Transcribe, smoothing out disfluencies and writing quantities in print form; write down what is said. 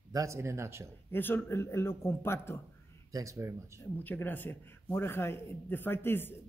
That's in a nutshell. Eso es lo compacto. Thanks very much. Muchas gracias. Mordechai, the fact is,